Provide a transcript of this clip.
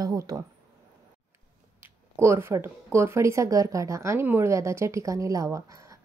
होतो. कोरफडीचा गर काढा आणि मूळव्याधाच्या ठिकाणी लावा.